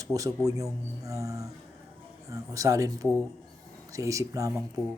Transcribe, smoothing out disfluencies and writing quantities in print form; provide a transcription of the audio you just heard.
Puso po inyong usalin po sa isip lamang po.